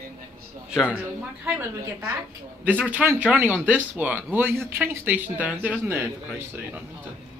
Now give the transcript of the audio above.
Sure. No, Mark, how will we get back? There's a return journey on this one. Well, there's a train station down there, isn't there? For Christ's sake, you don't need to.